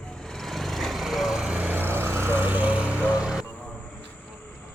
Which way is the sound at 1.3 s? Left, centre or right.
Centre.